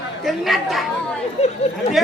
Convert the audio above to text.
தின்னத்த.